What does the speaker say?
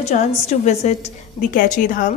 Chance to visit the Kainchi Dham.